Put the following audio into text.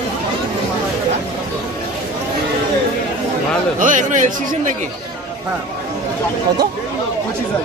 ভালো। দাদা, এগুলো এলসিসের নাকি? হ্যাঁ। কত? 25,000।